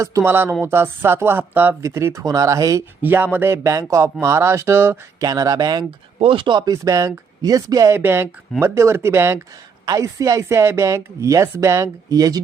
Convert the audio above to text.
तुम्हाला नमोचा सातवा हप्ता वितरित होणार आहे. यामध्ये bank of Maharashtra, Canara bank, post office bank, SBI bank, मध्यवर्ती bank, ICICI bank, yes bank,